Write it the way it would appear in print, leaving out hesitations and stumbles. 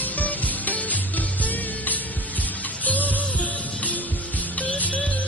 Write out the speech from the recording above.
(no speech)